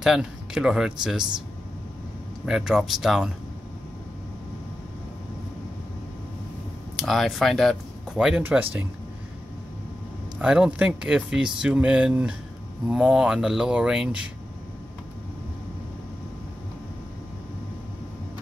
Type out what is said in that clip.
10 kilohertz is where it drops down. I find that quite interesting. I don't think if we zoom in more on the lower range,